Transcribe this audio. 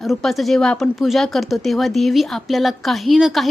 रूपाचं जेव्हा आपण पूजा करतो तेव्हा देवी आपल्याला काही ना काही.